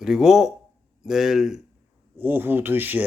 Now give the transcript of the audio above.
그리고 내일 오후 2시에.